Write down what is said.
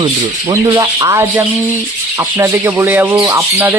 রুদ্র। বন্ধুরা, আজ আমি আপনাদেরকে বলে যাবো আপনাদের।